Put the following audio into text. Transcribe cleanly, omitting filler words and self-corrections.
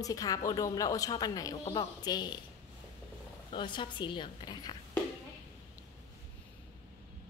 สิครับโอดมแล้วโอชอบอันไหนโอก็บอกเจ เออชอบสีเหลืองก็ได้ค่ะ